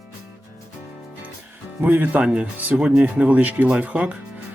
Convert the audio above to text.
Мої вітання. Сьогодні невеличкий лайфхак.